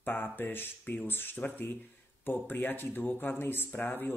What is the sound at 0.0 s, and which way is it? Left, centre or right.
Speech, left.